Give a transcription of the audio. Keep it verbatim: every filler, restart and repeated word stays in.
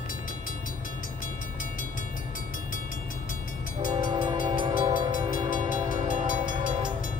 (no speech)